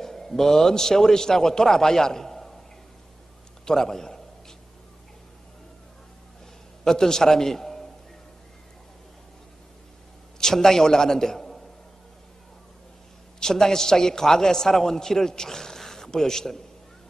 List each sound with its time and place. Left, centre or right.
0.0 s a man's voice: centre
3.6 s a sound: centre
6.8 s a man's voice: centre
10.4 s a man's voice: centre
13.4 s a man's voice: centre